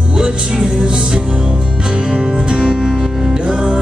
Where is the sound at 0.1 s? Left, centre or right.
Right.